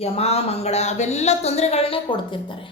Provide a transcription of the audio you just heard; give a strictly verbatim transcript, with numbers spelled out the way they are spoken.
ಯಮ ಮಂಗಳ ಅವೆಲ್ಲ ತೊಂದರೆಗಳನ್ನೇ ಕೊಡ್ತಿರ್ತಾರೆ.